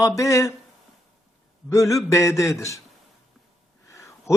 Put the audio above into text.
AB bölü BD'dir.